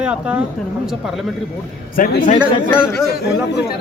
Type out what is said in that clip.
आता आमचं parliamentary board.